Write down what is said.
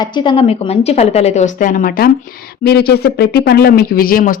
ఖచ్చితంగా మీకు మంచి ఫలితాలు అయితే వస్తాయన్నమాట. మీరు చేసే ప్రతి పనిలో మీకు విజయం వస్తుంది.